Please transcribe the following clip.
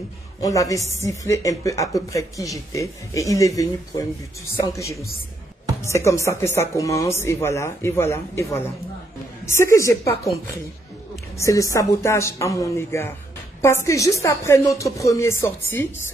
On l'avait sifflé un peu à peu près qui j'étais et il est venu pour un but, sans que je le sais. C'est comme ça que ça commence et voilà, et voilà, et voilà. Ce que j'ai pas compris, c'est le sabotage à mon égard. Parce que juste après notre première sortie,